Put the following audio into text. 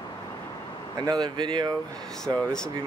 Another video, so this will be